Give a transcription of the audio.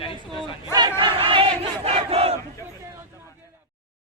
सरकार आहे.